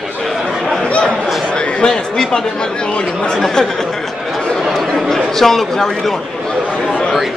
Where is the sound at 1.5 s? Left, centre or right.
Centre.